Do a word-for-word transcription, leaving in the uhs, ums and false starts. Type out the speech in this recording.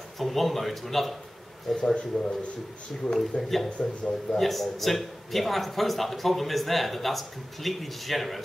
from one mode to another. That's actually what I was secretly thinking Yeah. of things like that. Yes. So Like what, yeah. people have proposed that. The problem is there that that's completely degenerate.